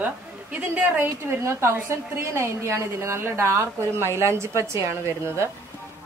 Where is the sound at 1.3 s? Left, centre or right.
Right.